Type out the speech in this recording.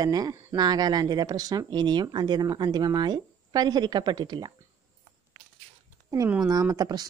തന്നെ നാഗാലാൻഡിലെ പ്രശ്നം ഇനിയും അന്തിമമായി പരിഹരിക്കപ്പെട്ടിട്ടില്ല. ഇനി മൂന്നാമത്തെ പ്രശ്നം.